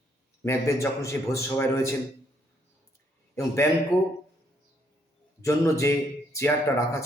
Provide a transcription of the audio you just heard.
Macbeth যখন সে ভোজসভায় রয়েছেন এবং ব্যাংকো জন্য যে চেয়ারটা রাখা।